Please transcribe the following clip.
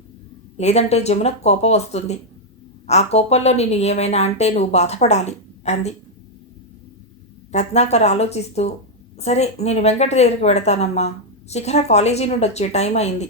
లేదంటే జమునకు కోపం వస్తుంది. ఆ కోపంలో నిన్ను ఏమైనా అంటే నువ్వు బాధపడాలి అంది. రత్నాకర్ ఆలోచిస్తూ, సరే నేను వెంకట దగ్గరికి వెడతానమ్మా, శిఖర కాలేజీ నుండి వచ్చే టైం అయింది.